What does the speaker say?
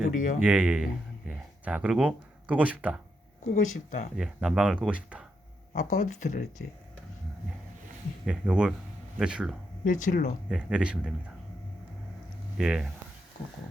불이요. 예. 자, 그리고 끄고 싶다. 끄고 싶다. 예, 난방을 끄고 싶다. 아까 어디 들었지? 예, 요걸 외출로. 며칠로 예, 내리시면 됩니다. 예. 끄고.